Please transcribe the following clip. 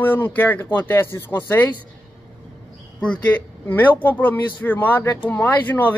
Eu não quero que aconteça isso com vocês, porque meu compromisso firmado é com mais de